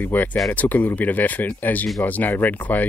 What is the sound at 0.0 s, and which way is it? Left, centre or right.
Speech, left.